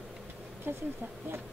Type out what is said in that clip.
Kan sluta. Ja.